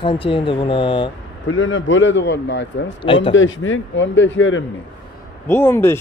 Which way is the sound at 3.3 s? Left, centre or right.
Left.